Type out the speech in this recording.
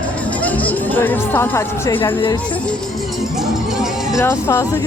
Böyle bir stand açmış eğlenmeler için. Biraz fazla.